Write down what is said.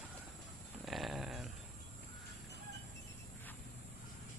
Ayan.